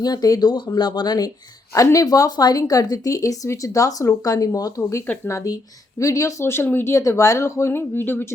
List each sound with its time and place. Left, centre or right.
0.0 s speech: left
1.7 s speech: left
2.6 s speech: left
6.9 s speech: left